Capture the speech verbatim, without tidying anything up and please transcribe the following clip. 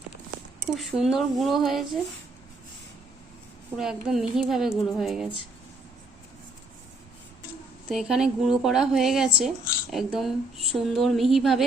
খুব সুন্দর গুঁড়ো হয়েছে, পুরো একদম মিহিভাবে গুঁড়ো হয়ে গেছে। তো এখানে গুঁড়ো করা হয়ে গেছে একদম সুন্দর মিহিভাবে।